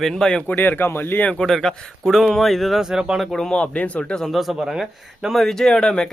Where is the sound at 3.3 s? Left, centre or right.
Centre.